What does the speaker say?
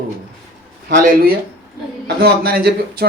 హల్లెలూయా. అర్థమవుతుందా నేను చెప్పి? చూడండి.